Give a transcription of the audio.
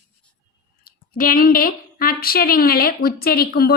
2. അക്ഷരങ്ങളെ ഉച്ചരിക്കുമ്പോൾ.